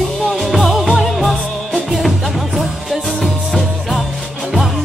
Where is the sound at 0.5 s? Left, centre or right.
Centre.